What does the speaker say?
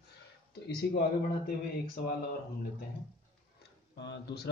तो इसी को आगे बढ़ाते हुए एक सवाल और हम लेते हैं। दूसरा।